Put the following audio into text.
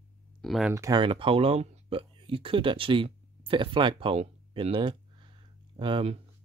Man carrying a polearm, but you could actually fit a flagpole in there.